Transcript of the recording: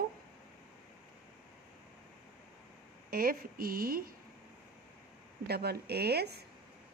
FESS।